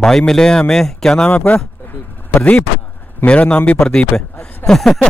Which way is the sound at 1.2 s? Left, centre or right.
Left.